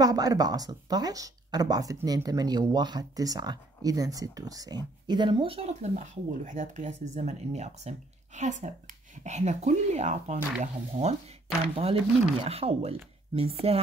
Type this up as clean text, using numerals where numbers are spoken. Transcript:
4 ب4 16، 4 في 2 8 و1 9، إذا 96. إذا مو شرط لما أحول وحدات قياس الزمن إني أقسم، حسب. إحنا كل اللي أعطاني إياهم هون كان طالب مني أحول من ساعة.